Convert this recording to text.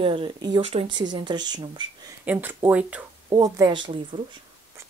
E eu estou indecisa entre estes números, entre 8 ou 10 livros.